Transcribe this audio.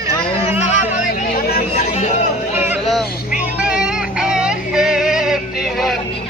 Salam.